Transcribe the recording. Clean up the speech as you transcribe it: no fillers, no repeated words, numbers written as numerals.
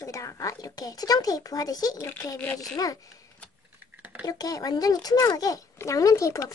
여기다가 이렇게 수정 테이프 하듯이 이렇게 밀어주시면 이렇게 완전히 투명하게 양면 테이프가.